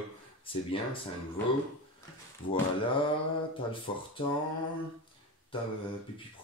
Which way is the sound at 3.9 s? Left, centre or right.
Centre.